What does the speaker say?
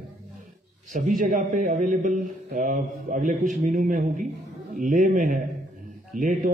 सभी जगह पे अवेलेबल अगले कुछ महीनों में होगी। लेह में है, लेह।